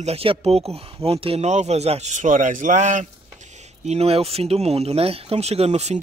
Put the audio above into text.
Daqui a pouco vão ter novas artes florais lá. E não é o fim do mundo, né? Estamos chegando no fim.